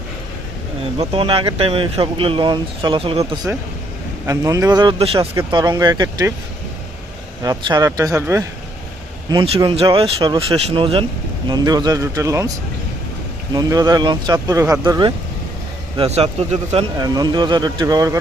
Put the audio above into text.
বর্তমানে আগের টাইমে সবগুলো লঞ্চ চলাচল করতেছে। আর নন্দীবাজার উদ্দেশ্যে আজকে তরঙ্গ একের ট্রিপ রাত 8:30টায় ছাড়বে। মুন্সিগঞ্জ যাওয়ায় সর্বশেষ নৌযান নন্দীবাজার রুটের লঞ্চ। নন্দীবাজারের লঞ্চ চাঁদপুরে ঘাট ধরবে। যারা চাঁদপুর যেতে চান নন্দীবাজার রুটটি ব্যবহার করেন।